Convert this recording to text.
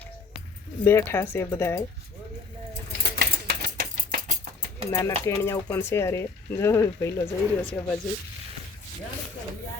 બેઠા છે બધા. નાના ટેણિયાઓ પણ છે. અરે જો, ભઈલો જોઈ રહ્યો છે બાજુ.